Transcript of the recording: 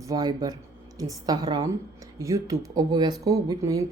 Viber, Instagram, YouTube. Обов'язково будь моїм.